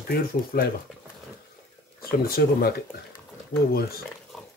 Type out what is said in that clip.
Beautiful flavour. It's from the supermarket. Woolworths.